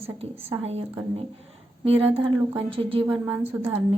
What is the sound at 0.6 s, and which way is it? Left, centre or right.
Speech, right.